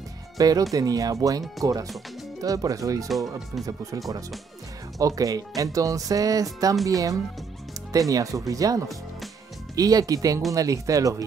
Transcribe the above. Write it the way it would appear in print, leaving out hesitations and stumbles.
Pero tenía buen corazón. Entonces por eso se puso el corazón. Ok, entonces también tenía sus villanos. Y aquí tengo una lista de los villanos.